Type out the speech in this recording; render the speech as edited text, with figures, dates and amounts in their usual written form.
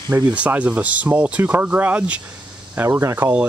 Maybe the size of a small two-car garage. We're going to call